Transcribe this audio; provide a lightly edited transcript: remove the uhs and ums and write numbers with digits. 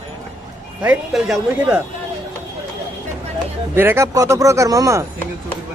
ভাই, তাহলে ঝালমুড়ি খেবা? ব্রেকআপ কত প্রকার মামা?